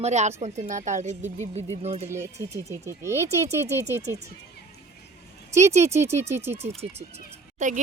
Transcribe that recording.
ಮರಿ ಆರ್ಸ್ಕೊಂಡ್ ತಿನ್ನತಾಳ್ರಿ. ಬಿದ್ದಿದ್ ಬಿದ್ದಿದ್ ನೋಡ್ರಿ. ಚೀ ಚೀ ಚೀ ಚೀ ಚೀ ಚೀ ಚೀ ಚೀ ಚೀ ಚೀ ಚೀ ಚೀ ಚೀ ಚೀ ಚೀ ಚೀ ಚೀ ಚೀ ಚೀ ಚೀ ಚೀ ತೆಗಿ.